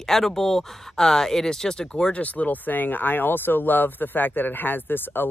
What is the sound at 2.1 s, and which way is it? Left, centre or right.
Speech, left.